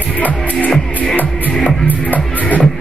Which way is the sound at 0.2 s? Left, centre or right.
Left.